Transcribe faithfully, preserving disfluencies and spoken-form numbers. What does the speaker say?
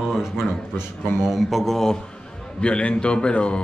Bueno, pues como un poco violento, pero.